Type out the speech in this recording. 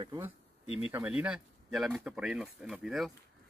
Cruz y mi hija Melina, ya la han visto por ahí en los videos.